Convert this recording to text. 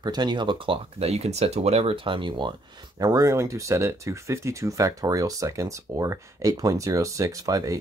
Pretend you have a clock that you can set to whatever time you want. Now we're going to set it to 52 factorial seconds, or 8.0658.